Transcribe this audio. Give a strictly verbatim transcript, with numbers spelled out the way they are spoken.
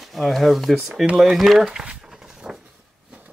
I have this inlay here.